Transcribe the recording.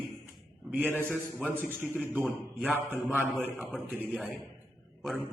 BNSS 163(2) या कलमान्वये आपण केलेली आहे, परंतु.